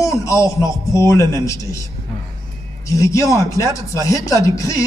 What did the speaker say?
Nun auch noch Polen im Stich. Die Regierung erklärte zwar Hitler den Krieg,